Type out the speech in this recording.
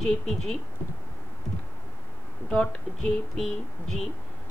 .jpg.